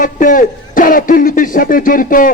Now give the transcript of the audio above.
যারা দুর্নীতির সাথে জড়িত।